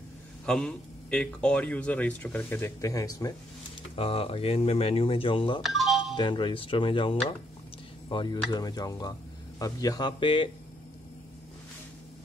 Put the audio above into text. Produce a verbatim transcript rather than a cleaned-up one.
हम एक और यूज़र रजिस्टर करके देखते हैं इसमें। अगेन मैं मेन्यू में जाऊंगा, then register में जाऊंगा और यूज़र में जाऊंगा। अब यहाँ पे।